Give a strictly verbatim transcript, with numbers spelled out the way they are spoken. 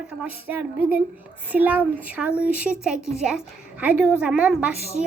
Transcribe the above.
Arkadaşlar, bugün silah çalışı çekeceğiz. Hadi o zaman başlayalım.